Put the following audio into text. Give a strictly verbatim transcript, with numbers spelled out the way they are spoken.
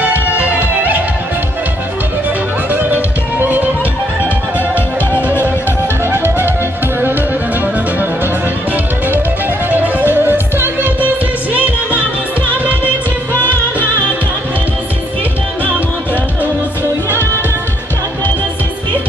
Сака да се жена, мамо, срам ме че фана, така да си скита, мамо, та долу стояна, така да си скита.